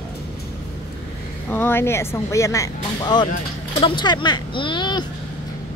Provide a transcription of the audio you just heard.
អូយនេះសង្វៀនណាបងប្អូន ផ្ដុំឆែបម៉ាក់។